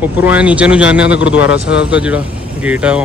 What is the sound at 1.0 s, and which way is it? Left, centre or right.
Speech, left.